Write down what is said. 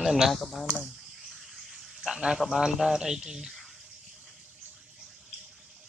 ណាក៏បានដែរដាក់ណាក៏បានដែរអីទេ។